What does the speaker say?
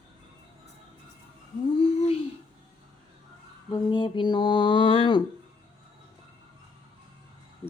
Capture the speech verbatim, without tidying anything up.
โอ้ย เบิ่งแน่พี่น้อง